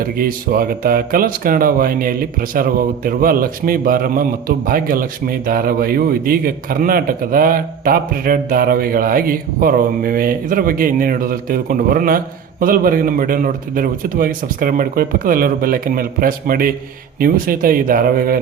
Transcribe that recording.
ಸ್ವಾಗತ. ಕಲರ್ಸ್ ಕನ್ನಡ ವಾಹಿನಿಯಲ್ಲಿ ಪ್ರಸಾರವಾಗುತ್ತಿರುವ ಲಕ್ಷ್ಮೀ ಬಾರಮ್ಮ ಮತ್ತು ಭಾಗ್ಯಲಕ್ಷ್ಮಿ ಧಾರಾವಾಹಿಯು ಇದೀಗ ಕರ್ನಾಟಕದ ಟಾಪ್ ರೇಟೆಡ್ ಧಾರಾವಾಹಿಗಳಾಗಿ ಹೊರಹೊಮ್ಮಿವೆ. ಇದರ ಬಗ್ಗೆ ಹಿಂದಿನ ವಿಡಿಯೋದಲ್ಲಿ ತಿಳಿದುಕೊಂಡು ಬರೋಣ. ಮೊದಲ ಬಾರಿಗೆ ನಮ್ಮ ವಿಡಿಯೋ ನೋಡ್ತಿದ್ದರೆ ಉಚಿತವಾಗಿ ಸಬ್ಸ್ಕ್ರೈಬ್ ಮಾಡಿಕೊಳ್ಳಿ. ಪಕ್ಕದಲ್ಲಿರೋ ಬೆಲ್ ಐಕನ್ ಮೇಲೆ ಪ್ರೆಸ್ ಮಾಡಿ. ನೀವು ಸಹಿತ ಈ ಧಾರಾವಾಹಿಗಳನ್ನು.